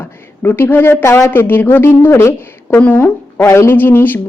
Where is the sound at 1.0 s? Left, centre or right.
Left.